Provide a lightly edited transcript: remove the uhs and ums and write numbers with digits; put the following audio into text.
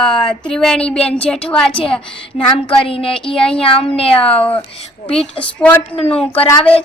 ત્રિવેણીબેન જેઠવા છે નામ કરીને, એ અહીંયા અમને સ્પોર્ટનું કરાવે.